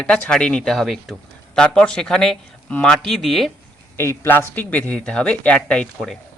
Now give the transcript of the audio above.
ছাড়িয়ে নিতে হবে একটু, তারপর সেখানে মাটি দিয়ে এই প্লাস্টিক বেঁধে দিতে হবে এয়ারটাইট করে।